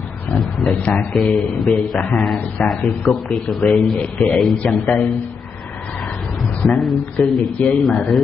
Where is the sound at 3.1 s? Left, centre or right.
Centre.